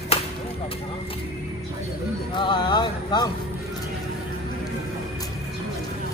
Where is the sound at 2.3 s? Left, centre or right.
Centre.